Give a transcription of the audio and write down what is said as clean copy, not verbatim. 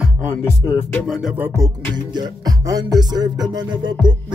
On this earth, them a never poke me, yeah. On this earth, them a never poke me.